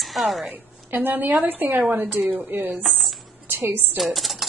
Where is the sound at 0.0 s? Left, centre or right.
Centre.